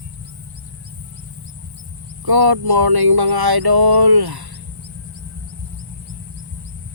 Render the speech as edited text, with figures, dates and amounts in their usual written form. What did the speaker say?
Good morning, mga idol.